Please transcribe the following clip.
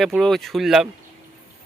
পুরো ছুললাম।